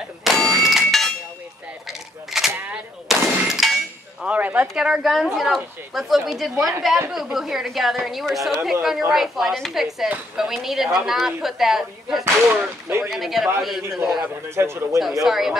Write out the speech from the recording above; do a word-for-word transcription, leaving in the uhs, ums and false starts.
They always said bad. All right, let's get our guns. You know, let's look. We did one bad boo-boo here together, and you were so picked on your rifle, I didn't fix it. But we needed to not put that pistol. So we're gonna get a P for that. Have a potential to win the So sorry about.